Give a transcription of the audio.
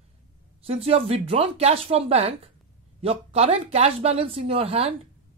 Since you have withdrawn cash from bank, your current cash balance in your hand